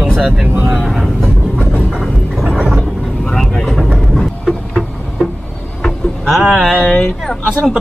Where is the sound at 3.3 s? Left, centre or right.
Centre.